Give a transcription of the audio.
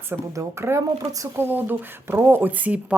Це буде окремо про цю колоду, про оці.